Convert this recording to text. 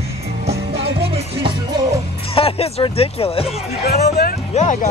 My woman keeps me warm. That is ridiculous. You got all that? Yeah, I got.